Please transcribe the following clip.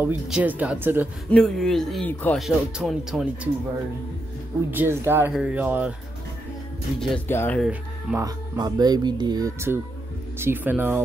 We just got to the New Year's Eve car show 2022 version. We just got here, y'all. We just got here. My baby did too. She finna.